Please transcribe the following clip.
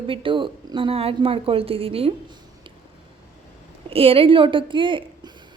ಬಿಟ್ಟು ನಾನು ಆ್ಯಡ್ ಮಾಡ್ಕೊಳ್ತಿದ್ದೀನಿ. 2 ಲೋಟಕ್ಕೆ.